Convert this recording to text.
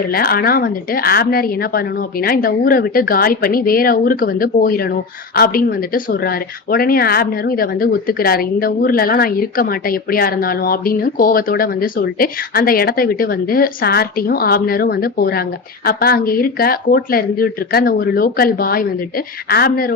ஆனா வந்துட்டு ஆப்னர் என்ன பண்ணணும் அப்படின்னா இந்த ஊரை விட்டு காலி பண்ணி வேற ஊருக்கு வந்து போயிடணும் அப்படின்னு வந்துட்டு சொல்றாரு. உடனே ஆப்னரும் இதை வந்து ஒத்துக்கிறாரு. இந்த ஊர்ல எல்லாம் நான் இருக்க மாட்டேன் எப்படியா இருந்தாலும் அப்படின்னு கோவத்தோட வந்து சொல்லிட்டு அந்த இடத்தை விட்டு வந்து சார்ட்டியும் ஆப்னரும் வந்து போறாங்க. அப்ப அங்க இருக்க கோர்ட்ல இருந்துட்டு இருக்க அந்த ஒரு லோக்கல் பாய் வந்துட்டு ஆப்னர்.